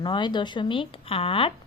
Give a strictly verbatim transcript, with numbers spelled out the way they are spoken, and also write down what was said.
নয় দশমিক আট।